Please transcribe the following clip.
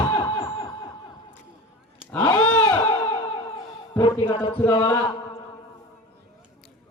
పూర్తిగా టచ్ కావాలా?